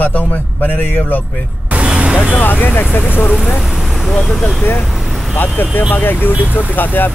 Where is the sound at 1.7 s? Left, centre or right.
Right.